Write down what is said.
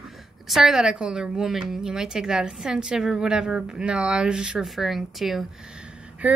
Sorry that I called her woman. You might take that offensive or whatever, but no, I was just referring to her.